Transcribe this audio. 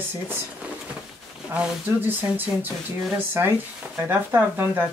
It. I will do the same thing to the other side. But after I've done that,